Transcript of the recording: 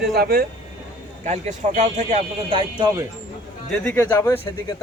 যাবে কালকে সকাল থেকে আপনাদের দায়িত্ব হবে, যেদিকে যাবে সেদিকে।